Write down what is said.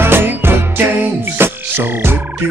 I ain't for games. So if you